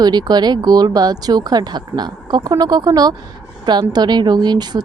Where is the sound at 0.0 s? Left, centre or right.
Right.